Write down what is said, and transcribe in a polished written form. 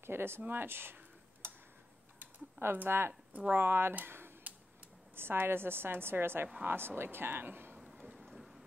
Get as much of that rod side as the sensor as I possibly can.